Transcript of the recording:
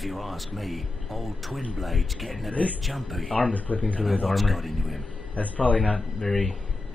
You ask me, old Twinblade's getting a bit jumpy. Arm is clipping through his armor. Got into him. That's probably not very.